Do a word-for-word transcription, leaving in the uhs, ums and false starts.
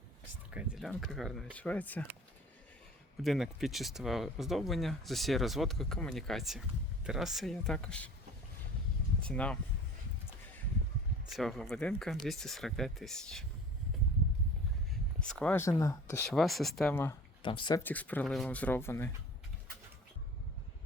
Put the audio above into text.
Ось така ділянка гарно відчувається. Будинок під чистове оздоблення з усією розводкою комунікації. Тераса є також. Ціна цього будинка двісті сорок п'ять тисяч. Скважина, дощова система, там септик з приливом зроблений.